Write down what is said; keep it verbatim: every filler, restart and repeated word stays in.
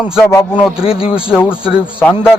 શાહ બાપુનો ત્રિદિવસીય ઉર્સ શરીફ શાનદાર.